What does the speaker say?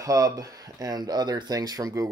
Hub and other things from Google.